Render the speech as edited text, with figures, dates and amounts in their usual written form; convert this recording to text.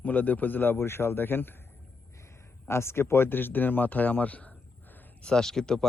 মুলাদী উপজেলা, বরিশাল। দেখেন আজকে 35 দিনের মাথায় আমার চাষকৃত।